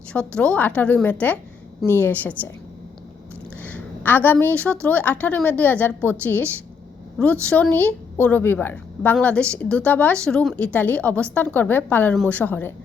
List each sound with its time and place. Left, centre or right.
0.1 s a woman's voice: centre
3.6 s a woman's voice: centre